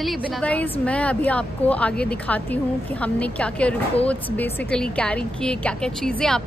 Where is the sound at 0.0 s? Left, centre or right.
Centre.